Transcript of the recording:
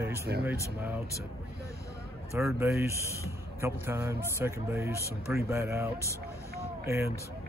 We made some outs at third base a couple times, second base, some pretty bad outs. And